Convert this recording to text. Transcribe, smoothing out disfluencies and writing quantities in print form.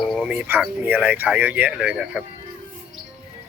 มีผักมีอะไรขายเยอะแยะเลยนะครับ